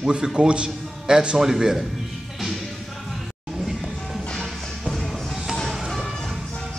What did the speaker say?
With Coach Edson Oliveira.